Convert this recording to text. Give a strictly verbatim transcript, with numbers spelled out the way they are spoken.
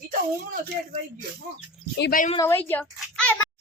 ઈ તો હુમણો શેઠ વહી ગયો. એ ભાઈ હમણાં વહી ગયો.